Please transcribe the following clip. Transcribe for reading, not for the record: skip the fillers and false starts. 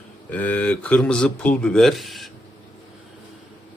Kırmızı pul biber.